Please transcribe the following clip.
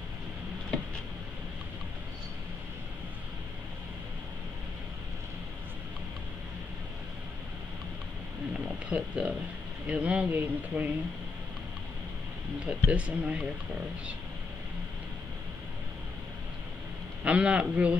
And I'm gonna put the elongating cream and put this in my hair first. I'm not real